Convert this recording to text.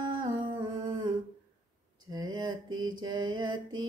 जयति जयति।